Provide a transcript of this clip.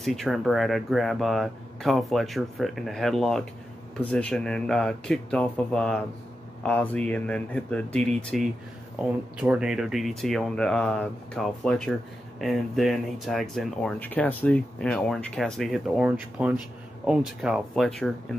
See Trent Barreta grab Kyle Fletcher in the headlock position and kicked off of Ozzy, and then hit the DDT on Tornado DDT on the Kyle Fletcher, and then he tags in Orange Cassidy, and Orange Cassidy hit the orange punch onto Kyle Fletcher. And